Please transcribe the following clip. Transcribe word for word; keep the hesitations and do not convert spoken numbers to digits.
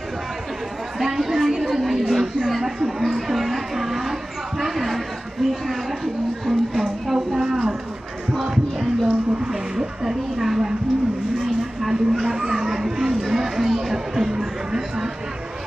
ด้านข้างก็จะมีบูชาวัตถุมงคลนะคะ ถ้าหาบูชาวัตถุมงคลสองเก้าเก้าพ่อพี่อันยองจะแถมลอตเตอรี่รางวัลที่หนึ่งให้นะคะลุ้นรับรางวัลที่หนึ่งงวดนี้กับคนใหม่นะคะ